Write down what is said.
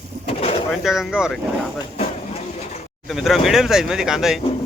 Panchganga variety कांदा आहे. तर मित्रांनो, मिडियम साईजमध्ये कांदा आहे.